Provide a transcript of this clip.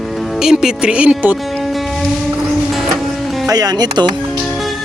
MP3 input. Ayan, ito.